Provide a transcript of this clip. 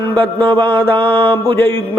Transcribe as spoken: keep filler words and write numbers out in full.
പത്മപാദാംബുജയുഗ്മ.